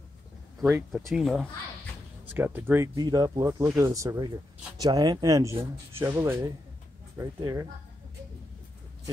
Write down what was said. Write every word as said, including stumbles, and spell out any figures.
Great patina. It's got the great beat up look. Look at this right here. Giant engine, Chevrolet, right there.